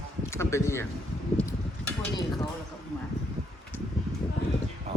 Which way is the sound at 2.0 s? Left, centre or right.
Centre.